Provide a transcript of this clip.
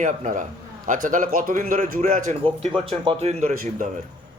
আপনারা? আচ্ছা, তাহলে কতদিন ধরে জুড়ে আছেন, ভক্তি করছেন কতদিন ধরে শিবধামের?